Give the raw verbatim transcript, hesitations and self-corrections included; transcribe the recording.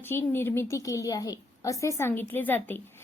निर्मिती केली आहे असे सांगितले जाते.